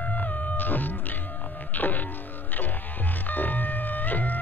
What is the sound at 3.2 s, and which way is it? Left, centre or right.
Music, left.